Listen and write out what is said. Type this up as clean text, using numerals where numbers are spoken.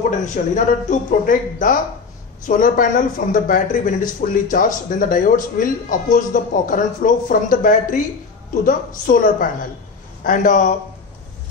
Potential. In order to protect the solar panel from the battery when it is fully charged, then the diodes will oppose the current flow from the battery to the solar panel. And